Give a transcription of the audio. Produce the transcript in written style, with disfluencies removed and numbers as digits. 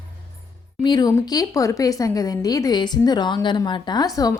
మీ రూమ్కి పరుపు వేసాం కదండి, ఇది వేసింది రాంగ్ అనమాట. సో